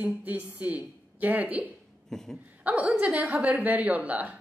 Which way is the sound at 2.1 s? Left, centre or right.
Centre.